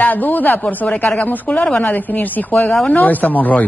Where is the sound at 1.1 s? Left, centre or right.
Left.